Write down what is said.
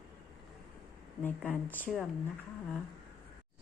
ในการเชื่อมนะคะ